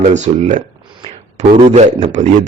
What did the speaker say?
சொல்ல பொருத இந்த பதியத்தை.